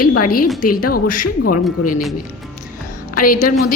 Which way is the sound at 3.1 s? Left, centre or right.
Left.